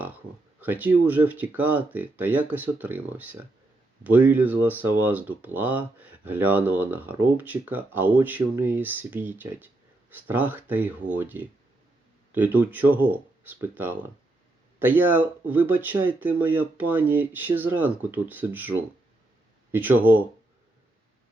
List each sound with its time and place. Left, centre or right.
0.6 s speech: centre
19.7 s speech: centre